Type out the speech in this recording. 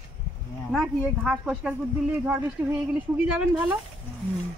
না কি এই ঘাস পরিষ্কার করে দিলে ঝড় বৃষ্টি হয়ে গেলে শুকিয়ে যাবেন ভালো।